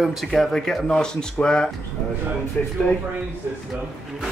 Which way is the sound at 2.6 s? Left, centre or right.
Left.